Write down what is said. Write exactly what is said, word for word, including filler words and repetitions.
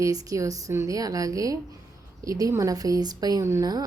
ఫేస్కి వస్తుంది. అలాగే ఇది మన ఫేస్ పై ఉన్న.